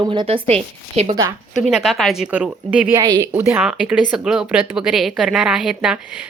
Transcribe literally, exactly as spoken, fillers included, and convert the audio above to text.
म्हणत असते, हे बघा, तुम्ही नका काळजी करू, देवी आई उद्या इकडे सगळं व्रत वगैरे करणार आहेत ना.